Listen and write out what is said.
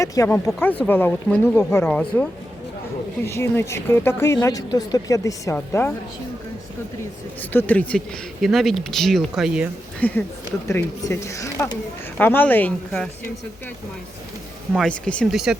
Я вам показувала от минулого разу у жіночки. Отакий, начебто 150, да? Горчинка 130. 130. І навіть бджілка є. 130. А маленька? 75 майська. Майська 70.